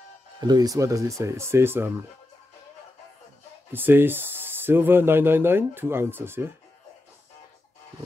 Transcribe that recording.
And look, what does it say? It says silver 999, 2 ounces, yeah.